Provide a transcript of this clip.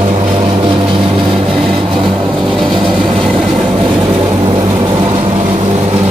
(no speech)